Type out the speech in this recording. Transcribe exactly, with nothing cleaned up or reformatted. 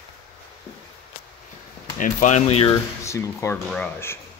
And finally, your single car garage.